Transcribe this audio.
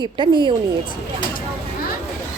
গিফটটা নিয়েও নিয়েছি।